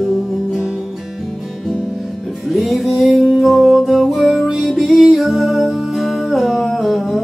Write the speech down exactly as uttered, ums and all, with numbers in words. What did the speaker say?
Leaving all the worry behind.